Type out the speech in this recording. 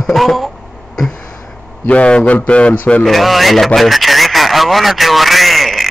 Oh. Yo golpeo el suelo o la pared. Chadeja, a vos no te borré.